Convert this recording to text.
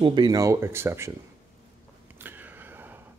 Will be no exception.